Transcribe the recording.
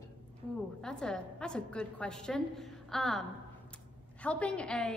Ooh, that's a good question. Helping a